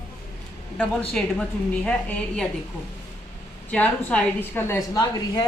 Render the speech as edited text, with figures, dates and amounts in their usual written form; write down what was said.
Double shade में चुन्नी है। ये देखो, चारों साइड इसका लेस लाग रही है।